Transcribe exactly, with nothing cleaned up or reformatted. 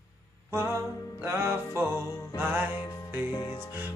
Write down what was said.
Wonderful life is.